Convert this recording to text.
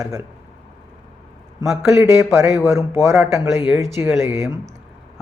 மக்களிடையே பரவி வரும் போராட்டங்களை எழுச்சிகளையும்.